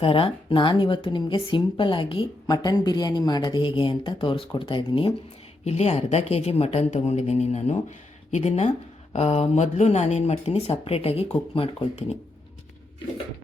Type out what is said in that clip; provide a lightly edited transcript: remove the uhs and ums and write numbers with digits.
ನಮಸ್ಕಾರ. ನಾನಿವತ್ತು ನಿಮಗೆ ಸಿಂಪಲಾಗಿ ಮಟನ್ ಬಿರಿಯಾನಿ ಮಾಡೋದು ಹೇಗೆ ಅಂತ ತೋರಿಸ್ಕೊಡ್ತಾ ಇದ್ದೀನಿ. ಇಲ್ಲಿ ಅರ್ಧ ಕೆಜಿ ಮಟನ್ ತೊಗೊಂಡಿದ್ದೀನಿ ನಾನು. ಇದನ್ನು ಮೊದಲು ನಾನೇನು ಮಾಡ್ತೀನಿ, ಸಪ್ರೇಟಾಗಿ ಕುಕ್ ಮಾಡ್ಕೊಳ್ತೀನಿ.